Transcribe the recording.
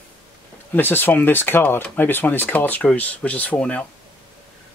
And this is from this card. Maybe it's one of these card screws which has fallen out.